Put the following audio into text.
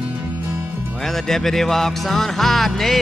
Where the deputy walks on hard.